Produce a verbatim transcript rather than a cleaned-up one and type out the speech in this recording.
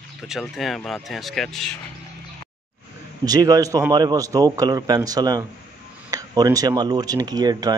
तो चलते हैं, बनाते हैं स्केच। जी गाइस, तो हमारे पास दो कलर पेंसिल हैं और इनसे हम अल्लू अर्जुन की ये ड्राइंग।